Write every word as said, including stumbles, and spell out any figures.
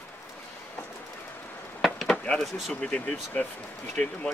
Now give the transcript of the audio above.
Ja, das ist so mit den Hilfskräften. Die stehen immer